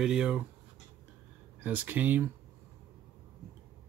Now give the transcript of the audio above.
Radio has came.